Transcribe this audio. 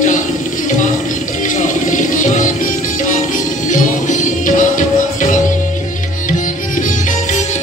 4 5 6 7 8 9 8।